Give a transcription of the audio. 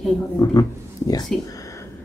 Los bendiga. Ya. Sí.